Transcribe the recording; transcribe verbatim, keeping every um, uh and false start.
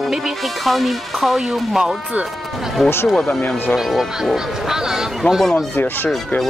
Maybe he call you call you 毛子。不是我的名字，我我能不能解释给我？